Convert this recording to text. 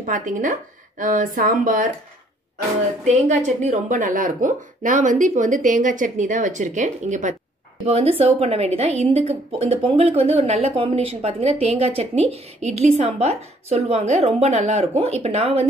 பார்த்தீங்கன்னா சாம்பார், தேங்காய் சட்னி ரொம்ப நல்லாயிருக்கும். நான் வந்து இப்போ வந்து தேங்காய் சட்னி தான் வச்சுருக்கேன். இங்கே இப்போ வந்து சர்வ் பண்ண வேண்டியதான். இந்த பொங்கலுக்கு வந்து ஒரு நல்ல காம்பினேஷன் பார்த்தீங்கன்னா தேங்காய் சட்னி, இட்லி சாம்பார் சொல்லுவாங்க, ரொம்ப நல்லாயிருக்கும். இப்போ நான் வந்து